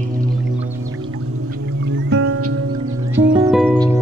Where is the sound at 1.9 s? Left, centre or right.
Right.